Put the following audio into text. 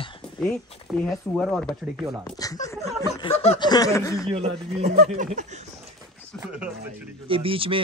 ये है सुअर और बछड़े की औलाद। ये बीच में।